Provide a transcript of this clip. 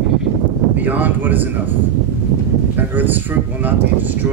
Beyond what is enough, and earth's fruit will not be destroyed.